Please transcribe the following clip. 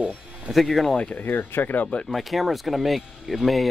I think you're gonna like it. Here, check it out. But my camera's gonna make, it may